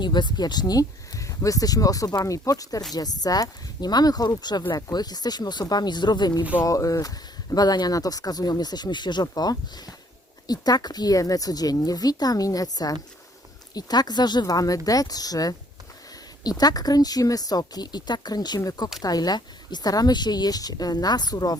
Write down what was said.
Bezpieczni, bo jesteśmy osobami po 40, nie mamy chorób przewlekłych, jesteśmy osobami zdrowymi, bo badania na to wskazują, jesteśmy świeżo po. I tak pijemy codziennie witaminę C, i tak zażywamy D3, i tak kręcimy soki, i tak kręcimy koktajle i staramy się jeść na surowo.